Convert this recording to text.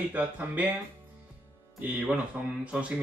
También. Y bueno, son similares.